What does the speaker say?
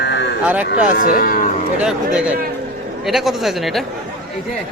আর একটা আছে, এটা একটু দেখাই। এটা কত চাইছেন এটা?